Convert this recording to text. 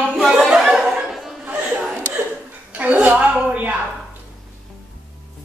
Oh, yeah.